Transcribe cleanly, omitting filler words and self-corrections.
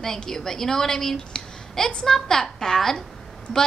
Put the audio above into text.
Thank you, but you know what I mean? It's not that bad, but